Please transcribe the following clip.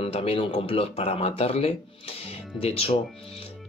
También un complot para matarle. De hecho,